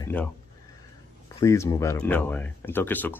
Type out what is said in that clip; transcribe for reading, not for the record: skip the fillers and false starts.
No. Please move out of my way. And don't get so